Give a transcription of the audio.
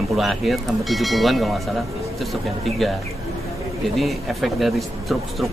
60 akhir sampai 70-an kalau nggak salah, itu stroke yang ketiga. Jadi efek dari stroke-stroke.